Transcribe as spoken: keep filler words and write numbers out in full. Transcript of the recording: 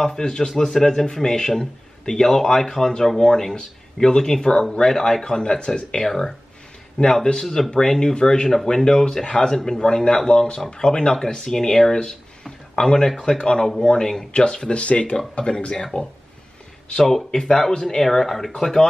Is just listed as information. The yellow icons are warnings. You're looking for a red icon that says error. Now, this is a brand new version of Windows. It hasn't been running that long, so I'm probably not gonna see any errors. I'm gonna click on a warning just for the sake of, of an example. So if that was an error, I would click on